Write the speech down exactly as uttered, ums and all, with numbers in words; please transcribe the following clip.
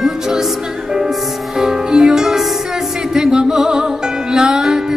Muchos más. Yo no sé si tengo amor. La